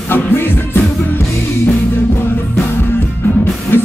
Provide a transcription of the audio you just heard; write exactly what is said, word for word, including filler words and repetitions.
A reason to believe that what I find.